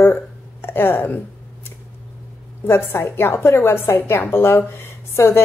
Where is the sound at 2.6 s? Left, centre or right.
Left.